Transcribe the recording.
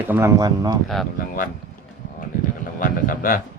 กำลังวันเนาะ ครับ กำลังวันอ๋อนี่เลขกำลังวันนะครับนะ